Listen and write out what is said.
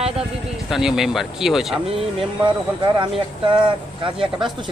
বিবি। স্থানীয় মেম্বার, কি হয়েছে? আমি মেম্বার ওখানকার। আমি একটা কাজে একটা ব্যস্ত ছিলাম।